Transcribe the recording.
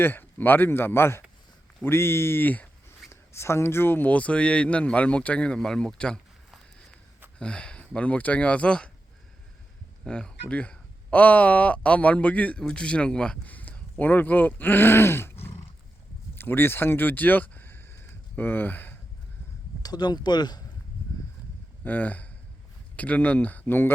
예, 말입니다. 말. 우리 상주 모서에 있는 말목장입니다. 말목장. 말목장에 와서 우리 말 먹이 주시는구만. 오늘 그 우리 상주 지역 토종벌 기르는 농가.